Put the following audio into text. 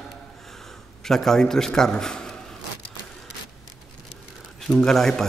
O sea, caben tres carros. Es un garaje para